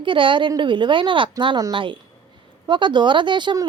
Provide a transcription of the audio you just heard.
దగ్గర రెండు విలువైన రత్నాలున్నాయి. ఒక దూరదేశంలో.